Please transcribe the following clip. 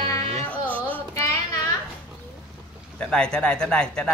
Ơ, cái nó. Tơ đai, tơ đai, tơ đai, tơ đai.